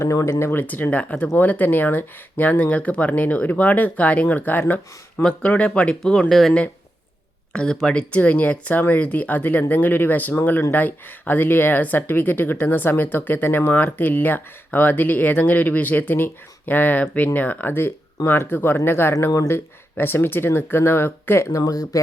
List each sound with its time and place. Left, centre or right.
0.0 s speech: left
0.7 s speech: left
5.1 s speech: centre
5.5 s speech: left
6.0 s speech: centre
7.5 s speech: centre; by 21.4 s left
21.5 s speech: left